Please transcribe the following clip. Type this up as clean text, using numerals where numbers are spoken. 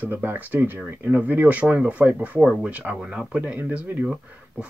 To the backstage area. In a video showing the fight before, which I will not put that in this video, before.